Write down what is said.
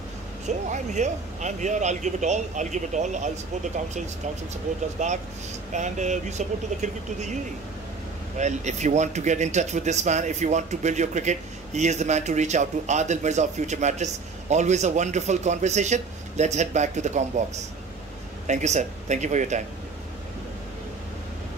So I'm here. I'll give it all. I'll give it all. I'll support the council. Council supports us back, and we support to the cricket to the UAE. Well, if you want to get in touch with this man, if you want to build your cricket, he is the man to reach out to, Adil Mirza of Future Mattress. Always a wonderful conversation. Let's head back to the com box. Thank you, sir. Thank you for your time.